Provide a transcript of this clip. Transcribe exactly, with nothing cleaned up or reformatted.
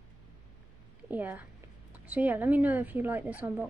Yeah. So yeah, let me know if you like this unboxing.